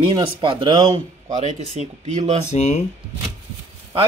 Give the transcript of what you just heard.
Minas padrão, 45 pila. Sim. Aí.